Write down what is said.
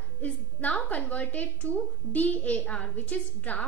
is now converted to DAR, which is draft.